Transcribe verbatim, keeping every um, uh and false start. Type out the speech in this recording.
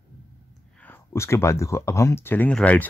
उसके बाद देखो अब हम चलेंगे राइट।